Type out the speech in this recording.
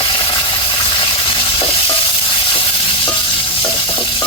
(no speech)